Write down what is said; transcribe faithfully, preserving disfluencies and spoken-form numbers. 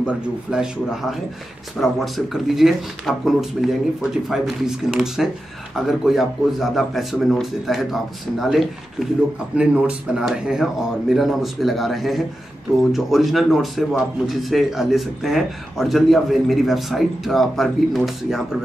Number जो flash हो रहा है इस पर आप व्हाट्सएप कर दीजिए, आपको नोट्स मिल जाएंगे। Forty five rupees के नोट्स हैं। अगर कोई आपको ज़्यादा पैसों में नोट्स देता है तो आप उससे ना लें, क्योंकि लोग अपने नोट्स बना रहे हैं और मेरा नाम उस पर लगा रहे हैं। तो जो ओरिजिनल नोट्स है वो आप मुझसे ले सकते हैं। और जल्दी आप मेरी वेबसाइट पर भी नोट्स यहाँ पर।